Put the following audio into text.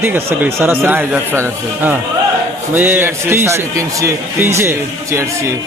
ठीक आहे, सगळी सरासरी? नाही जात सरासरी. हां, म्हणजे 400, 300. 350. 300. 400.